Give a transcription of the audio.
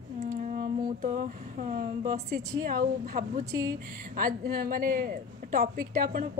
ମୁଁ ତ ବସିଛି ଆଉ ଭାବୁଛି, ମାନେ ଟପିକ୍ଟା ଆପଣ।